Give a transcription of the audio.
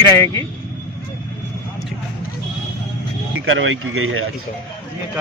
रहेगी। कार्रवाई की गई है आज।